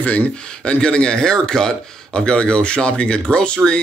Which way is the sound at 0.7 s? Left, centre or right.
Left.